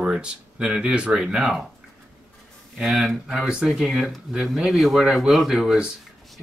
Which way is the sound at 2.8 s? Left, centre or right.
Centre.